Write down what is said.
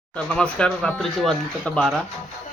तर नमस्कार, रात्रीचे वाजले आता 12.